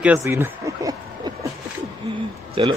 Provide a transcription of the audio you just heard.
क्या सीन है। चलो।